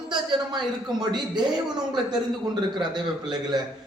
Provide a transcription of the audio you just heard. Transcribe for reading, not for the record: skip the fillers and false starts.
ஜனமா இருக்கும்படி தேவன் உங்களை தெரிந்து கொண்டிருக்கிறார். தேவ பிள்ளைகளை.